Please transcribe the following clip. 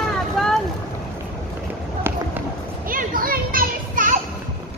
You're going by yourself?